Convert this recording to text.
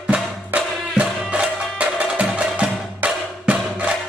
(no speech)